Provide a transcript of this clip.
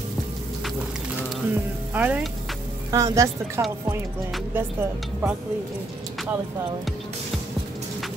Are they? That's the California blend. That's the broccoli and cauliflower.